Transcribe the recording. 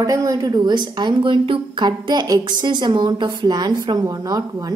What I'm going to do is I'm going to cut the excess amount of land from 101.